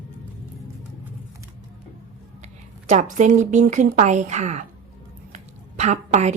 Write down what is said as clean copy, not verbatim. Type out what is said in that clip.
จับเส้นริบบิ้นขึ้นไปค่ะ พับปลาย